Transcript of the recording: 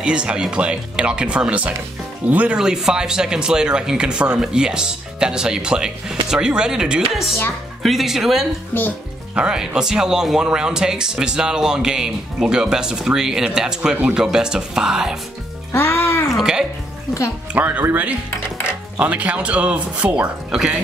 Is how you play, and I'll confirm in a second. Literally 5 seconds later, I can confirm, yes, that is how you play. So are you ready to do this? Yeah. Who do you think's gonna win? Me. All right, let's see how long one round takes. If it's not a long game, we'll go best of 3, and if that's quick, we'll go best of 5. Ah. Okay? Okay. All right, are we ready? On the count of 4, okay?